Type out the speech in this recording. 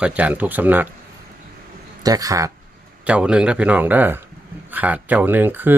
อาจารย์ทุกสำนัก แต่ขาดเจ้าหนึ่งนะพี่น้องเด้อ ขาดเจ้าหนึ่งคื